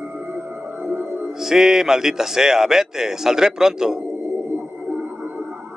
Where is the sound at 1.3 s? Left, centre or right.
Centre.